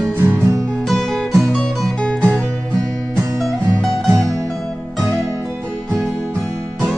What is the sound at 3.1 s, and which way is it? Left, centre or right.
Music, right.